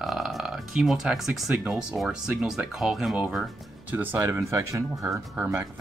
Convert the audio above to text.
chemotaxic signals, or signals that call him over to the site of infection, or her